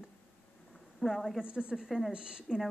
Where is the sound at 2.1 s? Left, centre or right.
Centre.